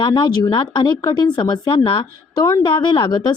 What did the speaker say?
मुलांना जीवनात अनेक कठीण समस्यांना तोंड द्यावे लागत.